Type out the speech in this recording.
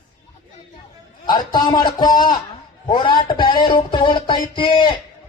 ಅರ್ಥ ಮಾಡ್ಕೋ, ಹೋರಾಟ ಬೇರೆ ರೂಪ ತಗೊಳ್ತೈತಿ.